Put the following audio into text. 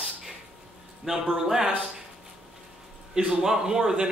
Now, burlesque is a lot more than